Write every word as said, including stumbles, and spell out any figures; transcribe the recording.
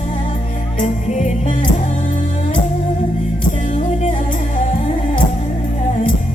กลับคืนมาหา สาวนา